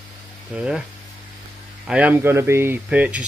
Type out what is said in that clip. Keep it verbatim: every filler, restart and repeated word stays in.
So yeah, I am gonna be purchasing.